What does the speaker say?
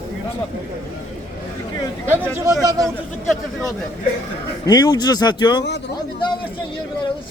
Demirci pazarda ucuzluk getirdik abi. Niye ucuza satıyorsun? Abi ne alırsan 20 lira.